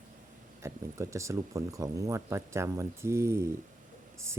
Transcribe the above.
แอดมินก็จะสรุปผลของงวดประจำวันที่